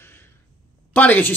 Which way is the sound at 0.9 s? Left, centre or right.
Left.